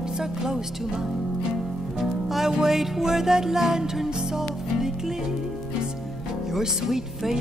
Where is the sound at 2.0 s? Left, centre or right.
Centre.